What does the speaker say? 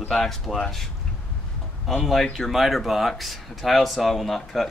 The backsplash. Unlike your miter box, a tile saw will not cut